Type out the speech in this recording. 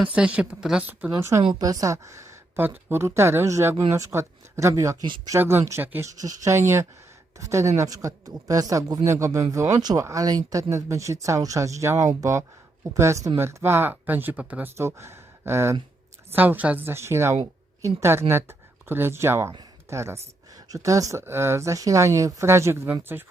W sensie po prostu podłączyłem UPS-a pod routery, że jakbym na przykład robił jakiś przegląd czy jakieś czyszczenie, to wtedy na przykład UPS-a głównego bym wyłączył, ale internet będzie cały czas działał, bo UPS numer 2 będzie po prostu cały czas zasilał internet, który działa teraz. Że to jest zasilanie w razie, gdybym coś